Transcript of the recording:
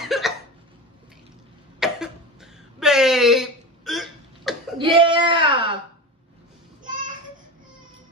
Babe. Yeah.